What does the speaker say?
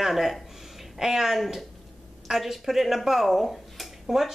Done it. And I just put it in a bowl. What